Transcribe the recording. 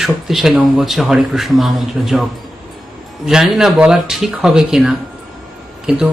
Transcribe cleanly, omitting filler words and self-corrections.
শক্তিশালী অঙ্গ হচ্ছে হরে কৃষ্ণ মহামন্ত্র জপ। জানি না বলা ঠিক হবে কিনা, কিন্তু।